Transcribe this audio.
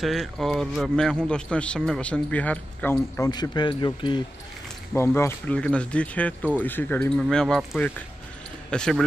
और मैं हूं दोस्तों इस समय वसंत विहार टाउनशिप है जो कि बॉम्बे हॉस्पिटल के नज़दीक है। तो इसी कड़ी में मैं अब आपको एक ऐसे।